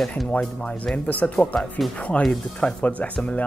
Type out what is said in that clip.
الحين وايد معي زين، بس أتوقع في وايد tripods أحسن من اللي.